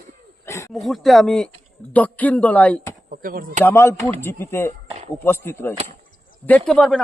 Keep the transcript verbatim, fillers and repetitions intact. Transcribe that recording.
মুহূর্তে আমি দক্ষিণ দলাই জামালপুর জিপিতে উপস্থিত রয়েছে, দেখতে পারবেন।